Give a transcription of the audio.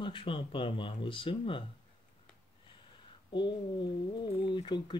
Bak şu an parmağımı ısırma. Oo, çok kötü.